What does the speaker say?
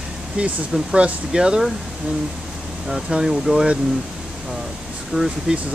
Piece has been pressed together, and Tony will go ahead and screw some pieces.